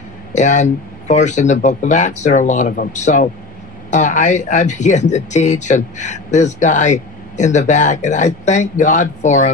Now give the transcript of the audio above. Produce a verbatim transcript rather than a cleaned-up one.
And, of course, in the book of Acts, there are a lot of them. So uh, I, I began to teach, and this guy in the back, and I thank God for him.